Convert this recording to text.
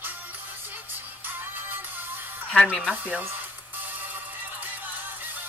Had me in my feels.